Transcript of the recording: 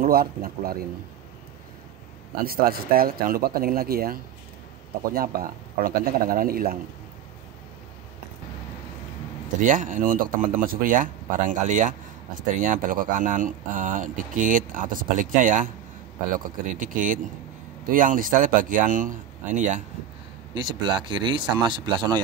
Keluar, tinggal keluarin. Nanti setelah setel jangan lupa kencengin lagi ya. Takutnya apa? Kalau kenceng kadang-kadang ini hilang. Jadi ya, ini untuk teman-teman supir ya, barangkali ya setirnya belok ke kanan dikit atau sebaliknya ya, belok ke kiri dikit. Itu yang di setel bagian nah ini ya. Ini sebelah kiri sama sebelah sono ya.